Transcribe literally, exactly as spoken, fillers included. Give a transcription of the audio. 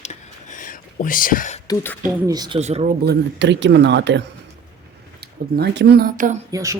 Ось тут повністю зроблені три кімнати. Одна кімната, я ж.